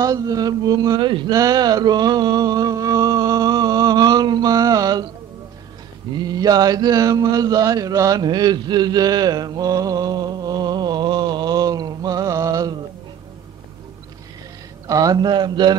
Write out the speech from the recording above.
Bu işler olmaz. Yaydığımız ayran hiç sizin olmaz. Annemden.